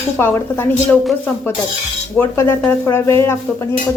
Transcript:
खूप आवडतात आणि हे लवकर संपतात. गोड पदार्थाला थोडा वेळ लागतो, पण हे पदार्थ.